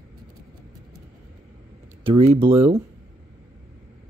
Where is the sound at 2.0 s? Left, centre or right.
Centre.